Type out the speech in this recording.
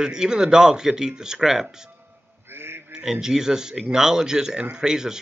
Even the dogs get to eat the scraps. And Jesus acknowledges and praises